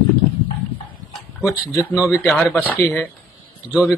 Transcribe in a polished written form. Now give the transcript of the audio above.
कुछ जितनों भी त्योहार बस की है, जो भी।